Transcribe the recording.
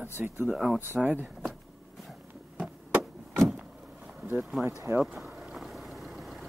Let's say to the outside. That might help.